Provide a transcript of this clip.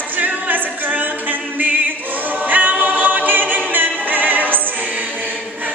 Blue as a girl can be. Now I'm walking in Memphis.